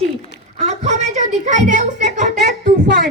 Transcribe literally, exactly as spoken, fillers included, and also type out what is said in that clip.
आंखों में जो दिखाई दे उसे कहते हैं तूफान।